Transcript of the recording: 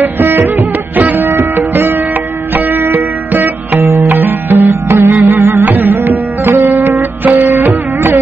(no speech)